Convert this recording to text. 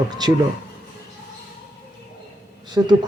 ছিল। সে তো।